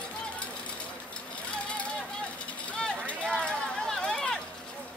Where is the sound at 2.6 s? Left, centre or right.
Left.